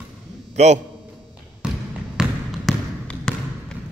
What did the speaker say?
Go.